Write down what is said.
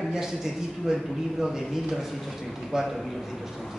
Acuñaste este título en tu libro de 1934-1935,